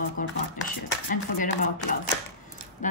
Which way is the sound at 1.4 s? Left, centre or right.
Left.